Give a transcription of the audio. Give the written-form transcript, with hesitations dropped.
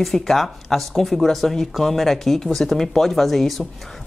Modificar as configurações de câmera aqui, que você também pode fazer isso.